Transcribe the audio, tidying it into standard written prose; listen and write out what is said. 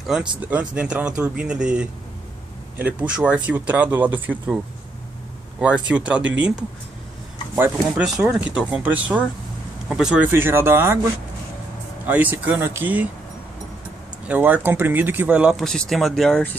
Antes de entrar na turbina, ele puxa o ar filtrado lá do filtro, o ar filtrado e limpo, vai pro compressor. Aqui tá o compressor, compressor refrigerado a água. Aí esse cano aqui é o ar comprimido que vai lá pro sistema de ar.